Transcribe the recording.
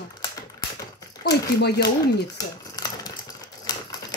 Ой, ты моя умница.